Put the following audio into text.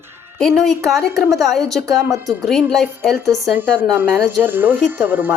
ಇನ್ನು ಈ ಕಾರ್ಯಕ್ರಮದ ಆಯೋಜಕ ಮತ್ತು green life health ಸೆಂಟರ್ನ manager Lohith ಅವರು.